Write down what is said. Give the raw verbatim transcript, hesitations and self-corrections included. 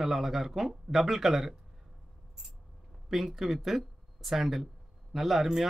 நல்லா அழகாக இருக்கும். Double colour pink with sandal, நல்ல அருமையான.